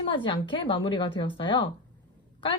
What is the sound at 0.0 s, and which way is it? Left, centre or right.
Speech, left.